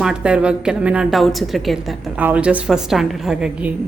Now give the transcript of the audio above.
ಮಾಡ್ತಾ ಇರುವಾಗ ಕೆಲವೊಮ್ಮೆ ನಾನು ಡೌಟ್ಸ್ ಇದ್ರೆ ಕೇಳ್ತಾ ಇರ್ತಾಳೆ. ಅವಳು just first standard, ಹಾಗಾಗಿ.